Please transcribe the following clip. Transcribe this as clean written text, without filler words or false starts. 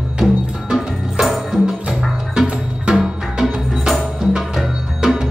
(no speech)